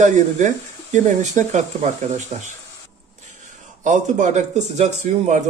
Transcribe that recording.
Bezelyeyi de yemeğimin içine kattım arkadaşlar. 6 bardak da sıcak suyum vardı.